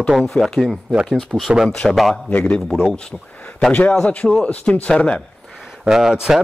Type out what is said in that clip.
Tom, jakým způsobem třeba někdy v budoucnu. Takže já začnu s tím CERNem. CERN.